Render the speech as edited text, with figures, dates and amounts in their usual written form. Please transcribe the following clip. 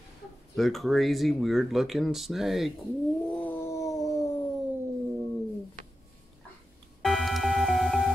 The crazy weird looking snake. Whoa.